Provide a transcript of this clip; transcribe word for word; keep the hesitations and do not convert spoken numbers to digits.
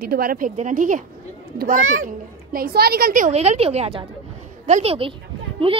दोबारा फेंक देना, ठीक है? दोबारा फेंकेंगे। नहीं सॉरी, गलती हो गई, गलती हो गई, आ जा, गलती हो गई मुझे।